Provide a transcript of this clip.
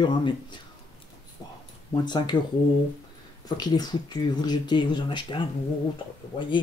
Hein, mais oh, moins de 5 euros. Une fois qu'il est foutu, vous le jetez, vous en achetez un autre, vous voyez.